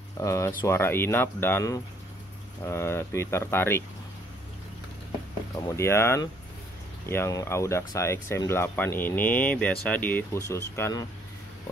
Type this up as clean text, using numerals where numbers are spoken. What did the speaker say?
Suara inap dan tweeter tarik. Kemudian yang Audax AXM8 ini biasa dikhususkan.